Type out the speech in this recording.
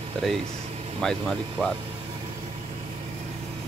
Três, mais um ali, quatro.